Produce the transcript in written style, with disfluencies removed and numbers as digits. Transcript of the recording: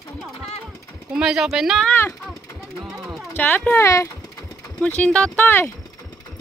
Cũng mày rồi bên nó. Trái về. Một chín to tay.